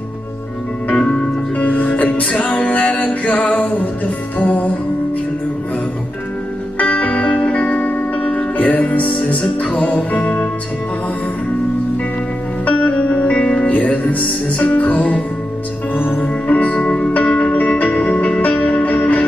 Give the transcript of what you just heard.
And don't let her go at the fork in the road. Yeah, this is a call to arms. Yeah, this is a call to arms.